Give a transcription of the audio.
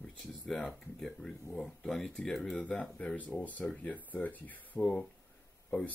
Which is there. I can get rid, well, do I need to get rid of that? There is also here 34.